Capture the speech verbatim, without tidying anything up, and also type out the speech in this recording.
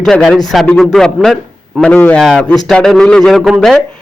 দুইটা গাড়ির চাবি কিন্তু আপনার মানে স্টার্টে নিলে যেরকম দেয়।